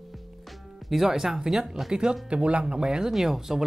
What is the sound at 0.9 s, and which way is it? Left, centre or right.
Speech, centre.